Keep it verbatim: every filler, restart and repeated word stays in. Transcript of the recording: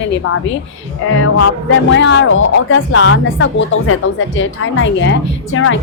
နေပါပြီ။အဲဟိုပြိုင်ပွဲကတော့ August လနှစ်ဆယ့်ကိုး သုံးဆယ် သုံးဆယ့်တစ်ထိုင်းနိုင်ငံချင်းရိုင်။